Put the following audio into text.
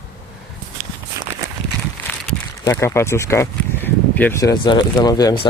Taka paczuszka. Pierwszy raz zamawiałem z